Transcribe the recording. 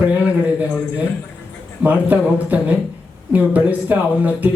ಪ್ರಯಾಣಗಳಿದೆ ಅವನಿಗೆ, ಮಾಡ್ತಾ ಹೋಗ್ತಾನೆ. ನೀವು ಬೆಳೆಸ್ತಾ ಅವನ್ನ.